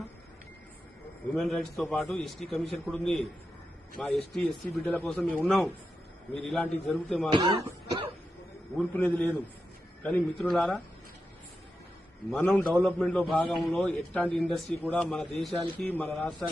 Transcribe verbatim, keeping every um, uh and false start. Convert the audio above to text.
Human rights తో పాటు ST commission కూడా ఉంది. మా ఎస్టీ ఎస్సీ బిడ్డల కోసం మేము ఉన్నాం. మీరు ఇలాంటివి జరిగితే మాత్రం ఊరుకునేది లేదు. కానీ మిత్రులారా, మనం డెవలప్మెంట్ లో భాగంలో ఎట్లాంటి ఇండస్ట్రీ కూడా మన దేశానికి, మన రాష్ట్రానికి.